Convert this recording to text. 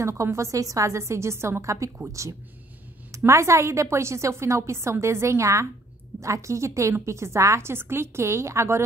Como vocês fazem essa edição no CapCut. Mas aí, depois disso, eu fui na opção desenhar, aqui que tem no PicsArt, cliquei. Agora